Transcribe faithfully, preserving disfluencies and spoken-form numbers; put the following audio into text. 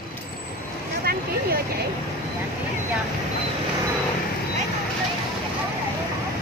Nó bán ký nhiêu chị? Dạ ký trăm.